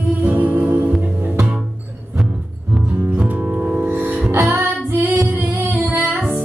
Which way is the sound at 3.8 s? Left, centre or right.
Right.